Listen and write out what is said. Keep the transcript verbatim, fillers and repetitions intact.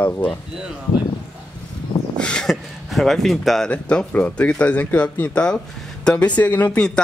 Voar. Não, vai pintar. Vai pintar, né? Então pronto. Ele tá dizendo que vai pintar. Também se ele não pintar.